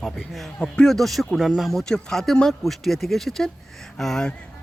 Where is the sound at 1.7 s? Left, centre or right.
Centre.